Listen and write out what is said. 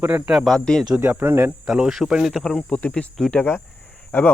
সুপারিটা বাদ দিয়ে যদি আপনারা নেন তাহলে ওই সুপারি নিতে পারবেন প্রতি পিস 2 টাকা। এবং